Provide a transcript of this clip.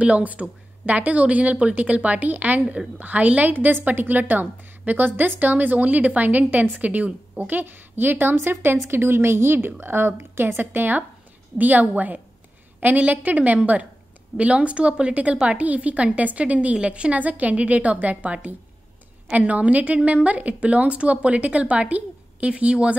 Belongs to, that is original political party, and highlight this particular term because this term is only defined in 10th schedule. Okay, ये term सिर्फ 10th schedule में ही कह सकते हैं आप, दिया हुआ है। An elected member belongs to a political party if he contested in the election as a candidate of that party. And nominated member, it belongs to a political party if he was